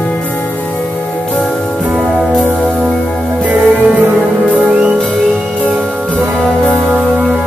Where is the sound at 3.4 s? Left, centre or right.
Right.